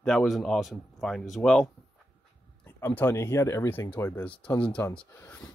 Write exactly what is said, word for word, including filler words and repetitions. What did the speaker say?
That was an awesome find as well. I'm telling you, he had everything Toy Biz, tons and tons.